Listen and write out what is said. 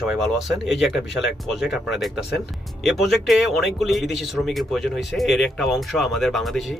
সবাই ভালো আছেন। এই যে একটা বিশাল এক প্রজেক্ট আপনারা দেখতেছেন, এই প্রজেক্টে অনেকগুলি বিদেশি শ্রমিকের প্রয়োজন হয়েছে। এর একটা অংশ আমাদের বাংলাদেশি।